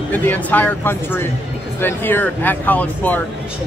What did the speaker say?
In the entire country than here at College Park.